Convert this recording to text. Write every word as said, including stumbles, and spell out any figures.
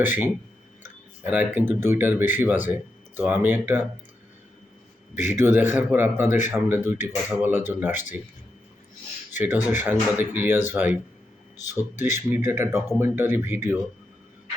আসি, রাত কিন্তু দুইটার বেশি বাজে। তো আমি একটা ভিডিও দেখার পর আপনাদের সামনে দুইটি কথা বলার জন্য আসছি। সেটা হচ্ছে সাংবাদিক ইলিয়াস ভাই ছত্রিশ মিনিটের একটা ডকুমেন্টারি ভিডিও।